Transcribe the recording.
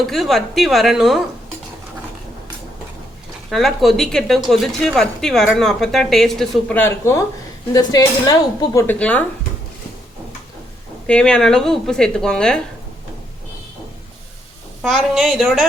நமக்கு வத்தி வரணும். நல்லா கொதிக்கட்டும். கொதிச்சு வத்தி வரணும். அப்போ தான் டேஸ்ட்டு சூப்பராக இருக்கும். இந்த ஸ்டேஜில் உப்பு போட்டுக்கலாம். தேவையான அளவு உப்பு சேர்த்துக்கோங்க. பாருங்கள், இதோட